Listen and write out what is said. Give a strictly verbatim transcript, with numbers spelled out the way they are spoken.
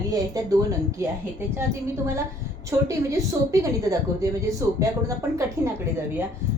आहे त्या दोन अंकी आहे. त्याच्या आधी मी तुम्हाला छोटी म्हणजे सोपी गणितं दाखवते, म्हणजे सोप्याकडून आपण कठीणाकडे जाऊया.